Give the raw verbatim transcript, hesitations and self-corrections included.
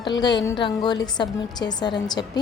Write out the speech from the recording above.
టోటల్గా ఎన్ని రంగోలీకి సబ్మిట్ చేశారని చెప్పి.